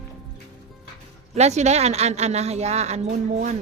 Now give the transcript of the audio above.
แล้วสิได้อันนะยา อันม้วนๆ